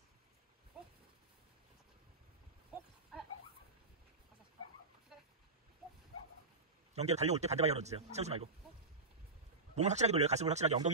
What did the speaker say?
연계로 달려올 때 반대 방향으로 던지세요. 세우지 말고. 몸을 확실하게 돌려요. 가슴을 확실하게 엉덩이.